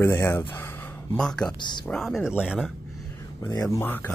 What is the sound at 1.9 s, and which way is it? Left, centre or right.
Speech, centre.